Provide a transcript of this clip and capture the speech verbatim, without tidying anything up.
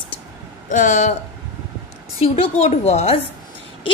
Uh, pseudocode was.